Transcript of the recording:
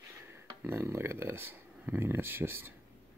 And then look at this. I mean, it's just.